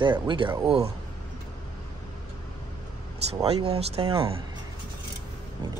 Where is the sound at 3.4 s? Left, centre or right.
Centre.